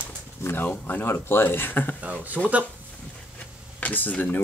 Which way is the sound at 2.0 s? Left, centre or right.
Right.